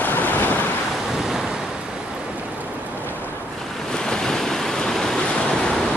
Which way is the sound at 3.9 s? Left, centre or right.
Centre.